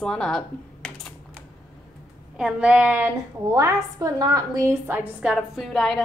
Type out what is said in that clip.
One up. And then last but not least, I just got a food item.